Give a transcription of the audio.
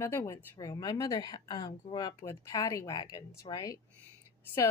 Mother went through. My mother grew up with paddy wagons, right? So.